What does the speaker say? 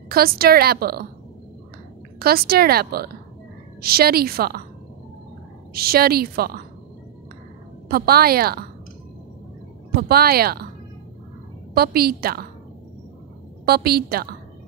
Custard apple, custard apple. Sharifa, Sharifa. Papaya, papaya. Papita, papita.